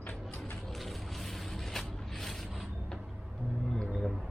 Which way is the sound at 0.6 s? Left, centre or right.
Centre.